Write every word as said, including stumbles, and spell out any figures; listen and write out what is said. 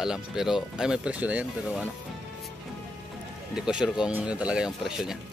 Alam, pero ay may presyo na yan, pero ano, hindi ko sure kung yun talaga yung presyo niya.